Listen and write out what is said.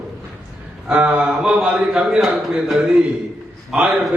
அம்மா மாதிரி கவிஞர் ஆகக்கூடிய தகுதி 1000 பேர்.